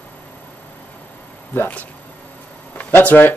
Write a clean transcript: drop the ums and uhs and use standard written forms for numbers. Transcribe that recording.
That. That's right.